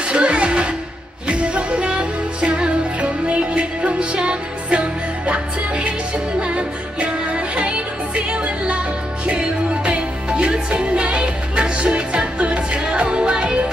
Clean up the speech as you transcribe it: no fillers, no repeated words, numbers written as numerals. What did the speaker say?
อยู่ตรงนั้นเจ้าพรหมลิขิตของฉันส่งรักเธอให้ฉันมาอย่าให้ต้องเสียเวลาคิวปิดอยู่ที่ไหนมาช่วยจับตัวเธอเอาไว้